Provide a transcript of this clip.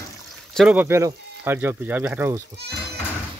चलो पप्पे, लो, हट जाओ पीछे, अभी हटाओ उसको.